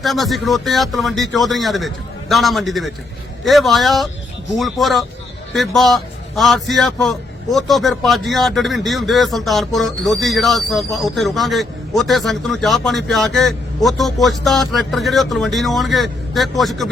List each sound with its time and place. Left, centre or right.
0.0 s a man's voice: centre